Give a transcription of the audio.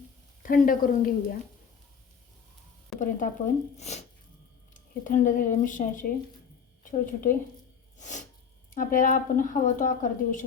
थंड करून घेऊया. तोपर्यंत आपण हे थंड झालेल्या मिश्रणाचे छोटे छोटे आपल्याला आपण हवा तो आकार देऊ शकतो.